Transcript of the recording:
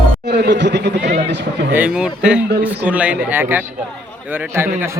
মধ্যে দিয়ে কিন্তু খেলা নিষ্পত্তি হবে। এই মুহূর্তে স্কোর লাইন 1-1। এবারে টাইব্রেকার।